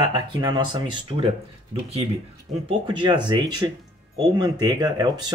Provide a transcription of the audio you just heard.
Aqui na nossa mistura do quibe, um pouco de azeite ou manteiga, é opcional.